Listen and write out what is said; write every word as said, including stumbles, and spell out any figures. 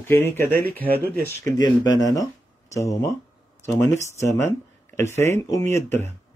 وكاينين كذلك هادو ديال الشكل ديال البنانه، حتى هما حتى هما نفس الثمن ألفين ومية درهم.